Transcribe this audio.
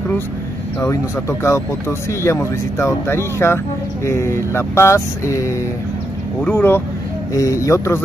Cruz. Hoy nos ha tocado Potosí, ya hemos visitado Tarija, La Paz, Oruro y otros.